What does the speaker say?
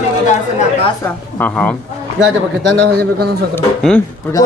Tiene que quedarse en la casa. Ajá. Fíjate, porque está andando siempre con nosotros. ¿Mm?